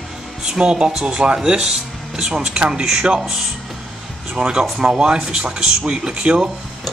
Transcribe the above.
Small bottles like this. This one's Candy Shots. This one I got from my wife. It's like a sweet liqueur.